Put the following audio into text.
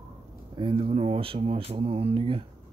Endi buni oshiq moshiqni o'rniga.